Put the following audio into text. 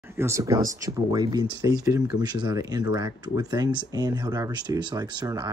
Yo, what's up guys, Triple AB. In today's video, I'm going to show you how to interact with things and Helldivers 2. So like certain